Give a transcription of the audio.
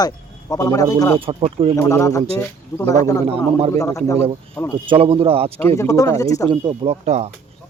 তো লেবার বললে ছটফট করে মরে যাবে বলছে, লেবার বলবে না, এমন মারবে নাকি মরে যাবো। তো চলো বন্ধুরা, আজকে ভিডিওটা এই পর্যন্ত, ব্লগটা।